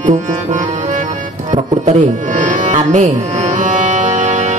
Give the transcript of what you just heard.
ପ୍ରକୃତରେ ଆମେ।